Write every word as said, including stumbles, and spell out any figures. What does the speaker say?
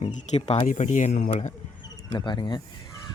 இதுக்கே பாதி படி ஏறணும் போல். இந்த பாருங்கள்.